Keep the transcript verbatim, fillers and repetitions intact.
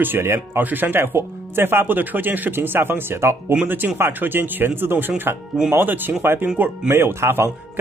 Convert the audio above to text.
雪莲，而是山寨货。在发布的车间视频下方写道：“我们的净化车间全自动生产，五毛的情怀冰棍没有塌房。”